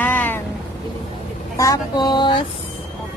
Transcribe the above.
Yan. Tapos,